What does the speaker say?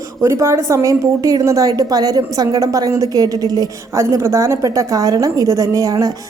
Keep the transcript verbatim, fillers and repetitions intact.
ഒരുപാട് സമയം പൂട്ടിയിടുന്നതായിട്ട് പലരും സങ്കടം പറയുന്നത് കേട്ടിട്ടില്ലേ? അതിന് പ്രധാനപ്പെട്ട കാരണം ഇത് തന്നെയാണ്.